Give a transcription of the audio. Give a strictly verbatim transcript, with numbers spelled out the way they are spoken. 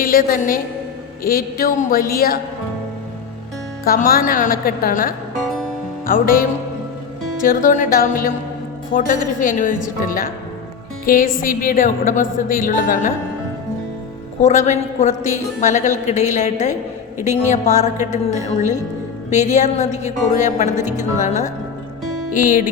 യിലെ തന്നെ ഏറ്റവും വലിയ കമാന അണക്കെട്ടാണ്. അവിടെയും Cheruthoni ഡാമിലും photography അനുവദിച്ചിട്ടില്ല. K S E ബിയുടെ ഉടമസ്ഥതയിലുള്ളതാണ്. കുറവൻ കുറത്തി മലകൾക്കിടയിലായിട്ട് ഇടുങ്ങിയ പാറക്കെട്ടിനുള്ളിൽ പെരിയാർ നദിക്ക് കുറുകെ പണിതിരിക്കുന്നതാണ് ഈ.